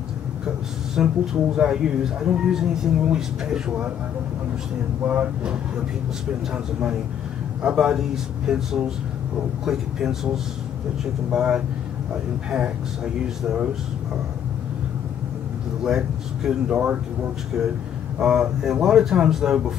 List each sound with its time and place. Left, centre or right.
0.9 s speech: centre
5.0 s speech: right
6.5 s speech: centre
15.8 s speech: centre
18.2 s speech: centre